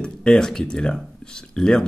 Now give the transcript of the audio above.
Aire qui était là, l'aire.